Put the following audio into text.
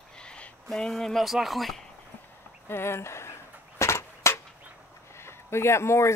Mainly, most likely. And we got more of